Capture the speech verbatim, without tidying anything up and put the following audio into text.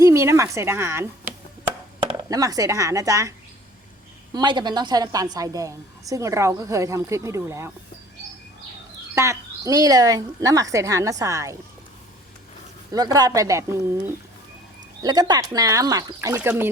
ที่มีน้ำหมักเศษอาหาร น้ำหมักเศษอาหารนะจ๊ะ ไม่จำเป็นต้องใช้น้ำตาลทรายแดง ซึ่งเราก็เคยทำคลิปให้ดูแล้ว ตักนี่เลยน้ำหมักเศษอาหารมาใส่ ลดราดไปแบบนี้ แล้วก็ตักน้ำหมัก อันนี้ก็มี